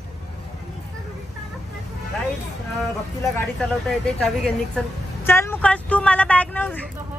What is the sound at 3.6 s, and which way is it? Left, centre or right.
Speech, centre.